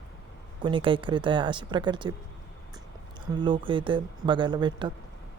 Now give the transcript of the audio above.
कोणी काही करीत आहे, अशा प्रकारचे लोक इथे बघायला भेटतात.